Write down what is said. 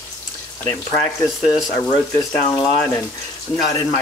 I didn't practice this. I wrote this down a lot, and I'm not in my